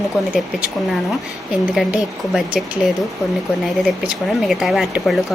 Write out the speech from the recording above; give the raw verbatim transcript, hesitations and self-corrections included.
కొన్ని తెప్పించుకున్నాను, ఎందుకంటే ఎక్కువ బడ్జెట్ లేదు. కొన్ని కొన్ని అయితే తెప్పించుకున్నాను, మిగతావి అరటిపళ్ళు.